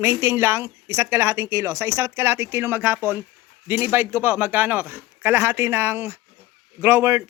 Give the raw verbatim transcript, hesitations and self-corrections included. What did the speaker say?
Maintain lang, isa't kalahating kilo. Sa isa't kalahating kilo maghapon, dinivide ko po magkano? Kalahati ng grower.